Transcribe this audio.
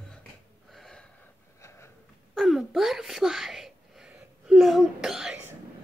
I'm a butterfly. No, guys.